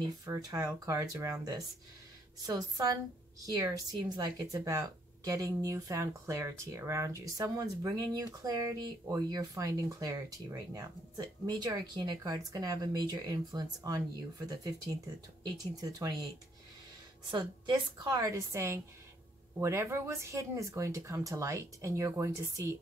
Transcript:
Fertile cards around this. So Sun here seems like it's about getting newfound clarity around you. Someone's bringing you clarity, or you're finding clarity right now. It's a major arcana card. It's going to have a major influence on you for the 15th to the 18th to the 28th. So this card is saying whatever was hidden is going to come to light, and you're going to see